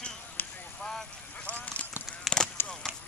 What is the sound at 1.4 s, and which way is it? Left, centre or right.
Clip-clop, left.